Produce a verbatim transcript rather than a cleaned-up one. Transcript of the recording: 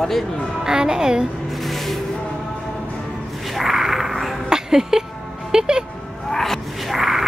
Didn't you? I know.